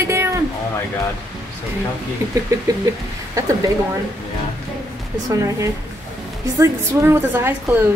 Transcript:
Down. Oh my god, so chunky. That's a big one. Yeah. This one right here. He's like swimming with his eyes closed.